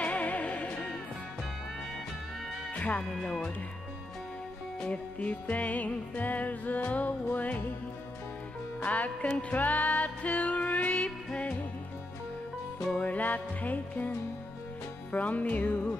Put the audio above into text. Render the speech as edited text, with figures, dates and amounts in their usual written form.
Try me, Lord, if you think there's a way I can try to repay for life taken from you.